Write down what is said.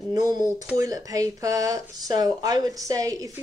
Normal toilet paper. So I would say if you